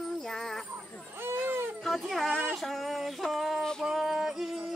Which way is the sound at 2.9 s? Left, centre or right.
Centre.